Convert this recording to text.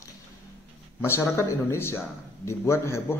Masyarakat Indonesia dibuat heboh.